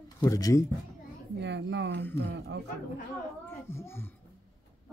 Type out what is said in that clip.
What, a jean? Yeah, no, the outfit.